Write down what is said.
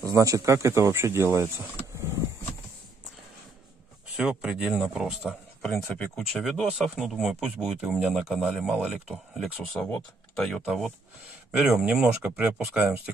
Значит, как это вообще делается? Все предельно просто. В принципе, куча видосов, но думаю, пусть будет и у меня на канале, мало ли кто. Lexus вот, Toyota вот. Берем, немножко приопускаем стекло.